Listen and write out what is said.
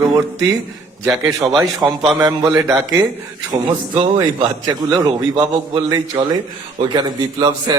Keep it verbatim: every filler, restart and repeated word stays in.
চক্রবর্তী, যাকে সবাই শম্পা ম্যাম বলে ডাকে, সমস্ত এই বাচ্চাগুলোর অভিভাবক বললেই চলে। ওইখানে বিপ্লব স্যার।